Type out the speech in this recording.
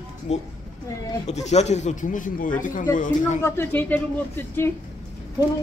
뭐 네. 어떻게 지하철에서 주무신 거예요? 어떻게 한 거예요? 어떻게 한 듣는 것도 제대로 못 듣지. 보는.